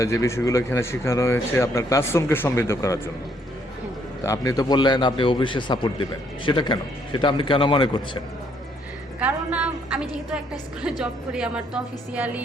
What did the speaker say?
যে বিষয়গুলো এখানে শেখানো হয়েছে আপনার ক্লাসরুমকে সমৃদ্ধ করার জন্য, তা আপনি তো বললেন আপনি অফিসে সাপোর্ট দিবেন, সেটা কেন? সেটা আপনি কেন মনে করছেন? কারণ আমি যেহেতু একটা স্কুলে জব করি, আমার তো অফিসিয়ালি।